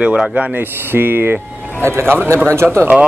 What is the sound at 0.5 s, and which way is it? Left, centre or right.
Speech, right.